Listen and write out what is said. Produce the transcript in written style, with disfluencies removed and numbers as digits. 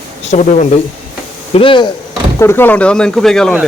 ഇഷ്ടപ്പെട്ട വണ്ടി. ഇത് കൊടുക്കാനുള്ള വണ്ടി, അത് നിങ്ങൾക്ക് ഉപയോഗിക്കാനുള്ള വണ്ടി.